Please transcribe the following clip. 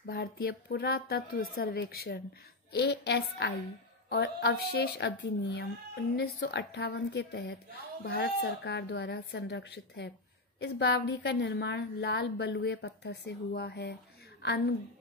भारतीय पुरातत्व सर्वेक्षण ASI और अवशेष अधिनियम 1958 के तहत भारत सरकार द्वारा संरक्षित है। इस बावड़ी का निर्माण लाल बलुए पत्थर से हुआ है।